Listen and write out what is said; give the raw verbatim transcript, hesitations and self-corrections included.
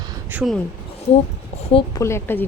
শুনুন, hope hope বলে একটা জিনিস।